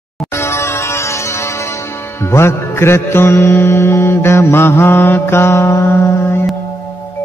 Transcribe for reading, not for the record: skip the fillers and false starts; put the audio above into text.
वक्रतुण्ड महाकाय।